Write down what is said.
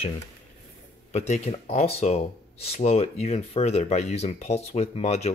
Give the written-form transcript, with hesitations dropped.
But they can also slow it even further by using pulse width modulation.